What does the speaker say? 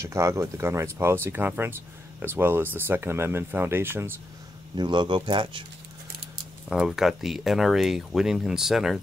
Chicago at the Gun Rights Policy Conference, as well as the Second Amendment Foundation's new logo patch. We've got the NRA Whittington Center.